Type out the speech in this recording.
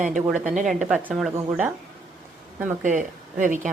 അതിന്റെ കൂടെ തന്നെ 2 പച്ചമുളകും കൂടെ നമുക്ക് വേവിക്കാൻ.